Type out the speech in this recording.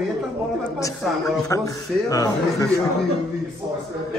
A bola vai passar. Agora você, eu vi.